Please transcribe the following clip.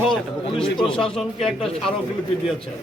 Police প্রশাসনকে একটা স্মারকলিপি দিয়েছে।